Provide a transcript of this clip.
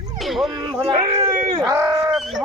Bomb Bhola.